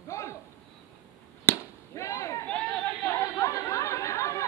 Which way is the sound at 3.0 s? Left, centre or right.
Left.